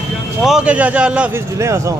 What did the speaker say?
اوکے چاچا، اللہ حافظ، جلے اساں۔